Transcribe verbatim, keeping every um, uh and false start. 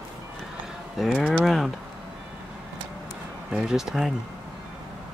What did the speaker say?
They're around. They're just tiny.